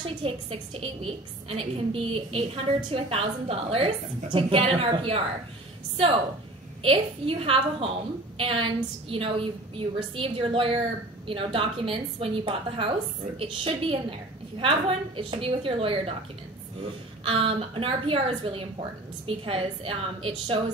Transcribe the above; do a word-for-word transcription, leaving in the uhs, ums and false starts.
Takes six to eight weeks, and it can be eight hundred to a thousand dollars to get an R P R. So if you have a home and you know you, you received your lawyer you know documents when you bought the house, Right. it should be in there. If you have one, it should be with your lawyer documents. Perfect. Um, an R P R is really important because, um, it shows